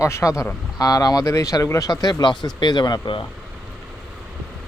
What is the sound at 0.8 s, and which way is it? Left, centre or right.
Speech, left.